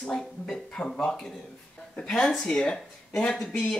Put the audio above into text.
Slight bit provocative. The pants here, they have to be